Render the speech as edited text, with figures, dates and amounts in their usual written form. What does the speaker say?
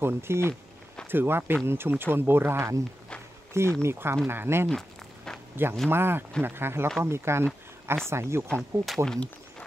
นที่ ถือว่าเป็นชุมชนโบราณ ที่มีความหนาแน่น อย่างมากนะคะ แล้วก็มีการอาศัยอยู่ของผู้คน